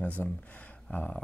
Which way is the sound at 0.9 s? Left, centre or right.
Left.